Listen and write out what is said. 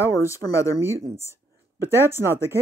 Powers from other mutants. But that's not the case.